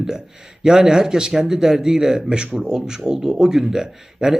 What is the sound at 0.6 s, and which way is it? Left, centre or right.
A man's voice, centre.